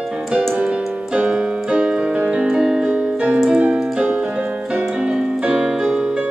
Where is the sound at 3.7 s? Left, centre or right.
Centre.